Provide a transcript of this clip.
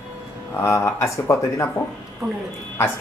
আজকে কতদিন আপু? 15 দিন। আজকে।